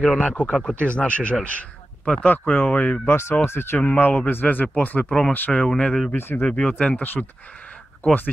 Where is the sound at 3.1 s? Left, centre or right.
Left.